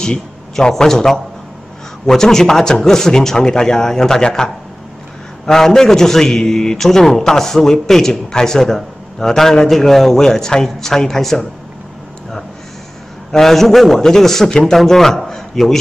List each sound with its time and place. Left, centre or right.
0.6 s a man's voice: centre
5.5 s a man's voice: centre
13.3 s a man's voice: centre